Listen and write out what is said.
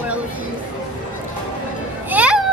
Ew.